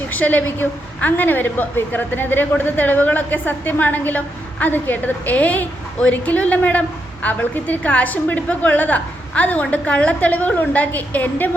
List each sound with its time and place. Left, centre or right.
0.1 s a woman's voice: left